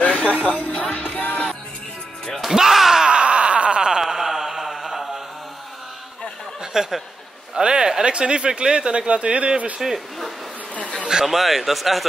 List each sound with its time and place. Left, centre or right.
0.0 s music: left
2.5 s slam: centre
3.1 s a sound: right
4.0 s mantra: centre
6.6 s a sound: centre
7.5 s speech: centre
9.8 s a man's voice: centre